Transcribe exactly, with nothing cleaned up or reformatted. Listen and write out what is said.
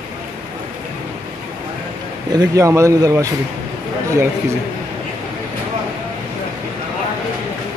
ये देखिए अहमद दरबार शरीफ, ज़ियारत कीजिए।